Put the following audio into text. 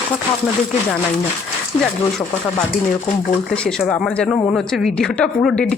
কথা আপনাদেরকে জানাই না। যাক, ওই সব কথা বাদ দিন, এরকম বলতে শেষ হবে। আমার যেন মনে হচ্ছে ভিডিওটা পুরো।